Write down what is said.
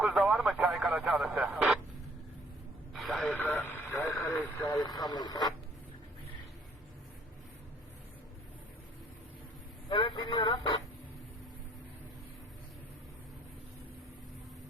9'da var mı Çaykara çağrısı? Çaykara İstanbul. Evet, dinliyorum.